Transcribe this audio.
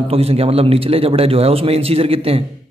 दांतों की संख्या, मतलब निचले जबड़े जो है उसमें इंसीजर कितने हैं?